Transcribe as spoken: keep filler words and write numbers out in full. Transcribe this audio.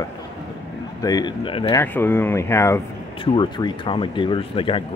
They, they actually only have two or three comic dealers. They got.